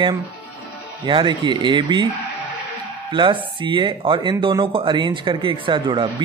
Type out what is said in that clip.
यहाँ देखिए AB plus CA और इन दोनों को अरेंज करके एक साथ जोड़ा।